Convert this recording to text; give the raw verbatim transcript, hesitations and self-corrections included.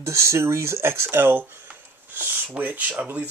The Series X L Switch. I believe.